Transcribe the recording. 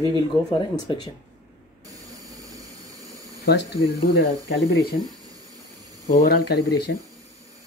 We will go for an inspection. First we will do the calibration, overall calibration.